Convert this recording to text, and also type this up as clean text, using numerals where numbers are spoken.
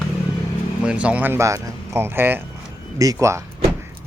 12,000 บาทครับของแท้ดีกว่า